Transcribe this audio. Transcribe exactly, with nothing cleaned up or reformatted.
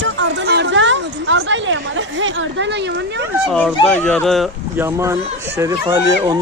Arda Arda Arda ile Yaman. He, Arda ile Yaman ne olmuş? Arda, Yara, Yaman, Şerif Ali.